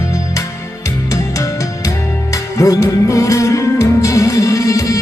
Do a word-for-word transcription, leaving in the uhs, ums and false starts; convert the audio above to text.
눈물인지.